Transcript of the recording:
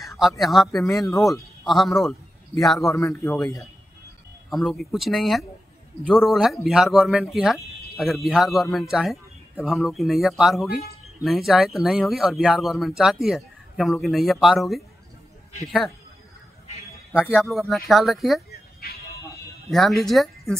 अब यहाँ पे मेन रोल, अहम रोल बिहार गवर्नमेंट की हो गई है। हम लोग की कुछ नहीं है, जो रोल है बिहार गवर्नमेंट की है। अगर बिहार गवर्नमेंट चाहे तब हम लोग की नैया पार होगी, नहीं चाहे तो नहीं होगी। और बिहार गवर्नमेंट चाहती है कि हम लोग की नैया पार होगी, ठीक है। बाकी आप लोग अपना ख्याल रखिए, ध्यान दीजिए। इन।